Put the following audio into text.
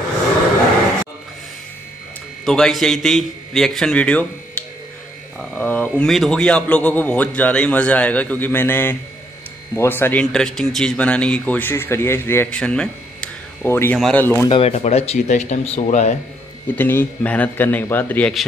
तो गाइस यही थी रिएक्शन वीडियो। उम्मीद होगी आप लोगों को बहुत ज़्यादा ही मज़ा आएगा, क्योंकि मैंने बहुत सारी इंटरेस्टिंग चीज़ बनाने की कोशिश करी है इस रिएक्शन में। और ये हमारा लोंडा बैठा पड़ा है, चीता इस टाइम सो रहा है। इतनी मेहनत करने के बाद रिएक्शन।